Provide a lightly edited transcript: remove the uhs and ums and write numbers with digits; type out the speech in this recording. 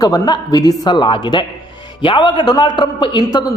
ವಿಧಿಸಲಾಗಿದೆ. ಯಾವಾಗ Donald Trump ಇಂಥದ್ದೊಂದು